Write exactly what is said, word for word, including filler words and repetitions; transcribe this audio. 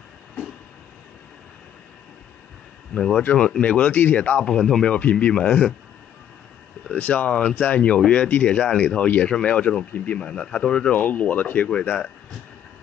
美国这种美国的地铁大部分都没有屏蔽门，像在纽约地铁站里头也是没有这种屏蔽门的，它都是这种裸的铁轨带。